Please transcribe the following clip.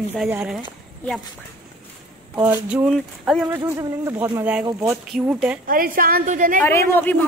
मिलता जा रहा है। यप। और जून, अभी हम लोग जून से मिलेंगे तो बहुत मजा आएगा, वो बहुत क्यूट है। अरे शांत हो जाना। अरे वो अभी।